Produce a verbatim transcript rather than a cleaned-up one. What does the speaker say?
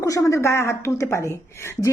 আমাদের গায়ে হাত তুলতে পারে? যে।